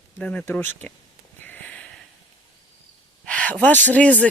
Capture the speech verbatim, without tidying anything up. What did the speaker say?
Да не трошки. Ваш ризик.